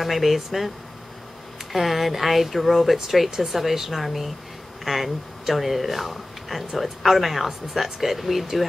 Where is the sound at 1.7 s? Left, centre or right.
Centre.